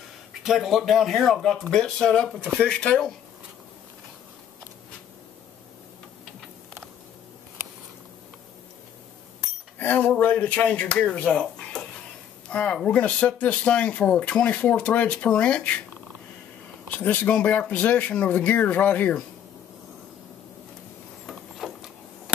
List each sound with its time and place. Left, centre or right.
0.4 s speech: centre
9.8 s speech: left
12.4 s a sound: centre
12.8 s speech: left
16.9 s speech: left
21.3 s a sound: centre